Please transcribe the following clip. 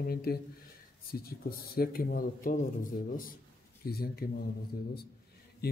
Sí, chicos, se ha quemado todos los dedos, que se han quemado los dedos. Y